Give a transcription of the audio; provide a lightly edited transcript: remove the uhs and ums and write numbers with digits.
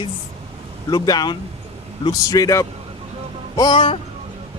Look down, look straight up, or.